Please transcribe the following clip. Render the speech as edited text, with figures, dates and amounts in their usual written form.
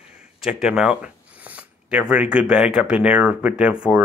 Check them out. They're a very good bank. I've been there with them for